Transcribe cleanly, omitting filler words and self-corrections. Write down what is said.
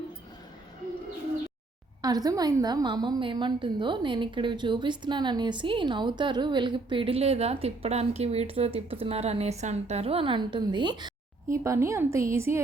అర్థమైందా మా అమ్మమ్మ ఏమంటుందో? నేను ఇక్కడ చూపిస్తున్నాను అనేసి నవ్వుతారు. వీళ్ళకి పిడి లేదా తిప్పడానికి, వీటితో తిప్పుతున్నారు అనేసి అంటారు అని అంటుంది. ఈ పని అంత ఈజీ.